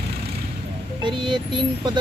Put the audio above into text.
तरी हे तीन पद्धती.